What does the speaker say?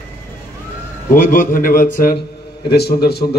ବହୁତ ବହୁତ ଧନ୍ୟବାଦ ସାର୍, ଏତେ ସୁନ୍ଦର ସୁନ୍ଦର।